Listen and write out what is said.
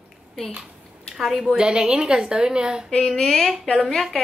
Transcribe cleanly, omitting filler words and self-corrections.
Nih, Haribo. Dan yang ini kasih tauin ya. Yang ini dalamnya kayak.